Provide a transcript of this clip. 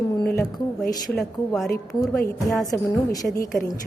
మునులకు, వైశ్యులకు వారి పూర్వ ఇతిహాసమును విశదీకరించుట.